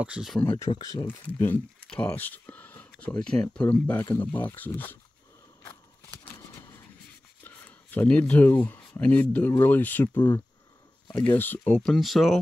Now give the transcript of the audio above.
Boxes for my trucks have been tossed, so I can't put them back in the boxes. So I need to really super, I guess, open cell.